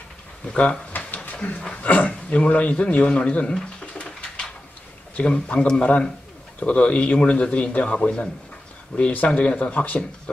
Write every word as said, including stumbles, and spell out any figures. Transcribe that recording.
그러니까 유물론이든 이원론이든 지금 방금 말한 적어도 이 유물론자들이 인정하고 있는 우리 일상적인 어떤 확신.